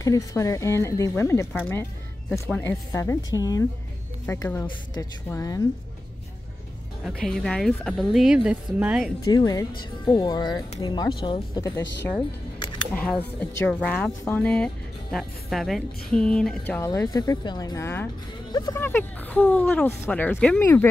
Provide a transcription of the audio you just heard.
Kitty sweater in the women department. This one is 17. It's like a little stitch one. Okay, you guys, I believe this might do it for the Marshalls. Look at this shirt. It has giraffes on it. That's $17 if you're feeling that. That's kind of a cool little sweater. It's giving me